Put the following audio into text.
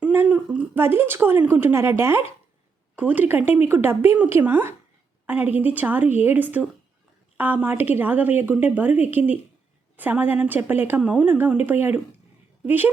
నన్ను వదిలించుకోవాలనుకుంటున్నారా డాడ్? కూతురి కంటే మీకు డబ్బే ముఖ్యమా అని అడిగింది చారు ఏడుస్తూ. ఆ మాటకి రాఘవయ్య గుండె బరువెక్కింది. సమాధానం చెప్పలేక మౌనంగా ఉండిపోయాడు. విషయం.